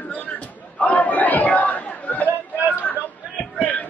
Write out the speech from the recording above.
Look it up, Jasper. Don't penetrate.